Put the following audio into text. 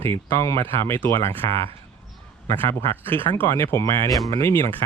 ถึงต้องมาทำไอ้ตัวหลังคา ปลูกผักคือครั้งก่อนเนี่ยผมมาเนี่ยมันไม่มีหลังคา